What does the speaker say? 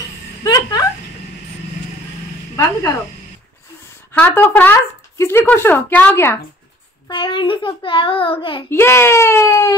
बंद करो। हाँ तो फराज, किस लिए खुश हो, क्या हो गया? 500 सब्सक्राइबर हो गए। ये।